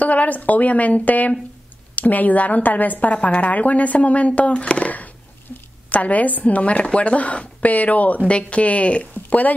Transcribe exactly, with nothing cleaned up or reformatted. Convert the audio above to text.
Dólares obviamente me ayudaron tal vez para pagar algo en ese momento, tal vez, no me recuerdo, pero de que pueda.